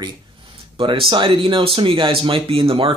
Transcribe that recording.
But I decided, you know, some of you guys might be in the market.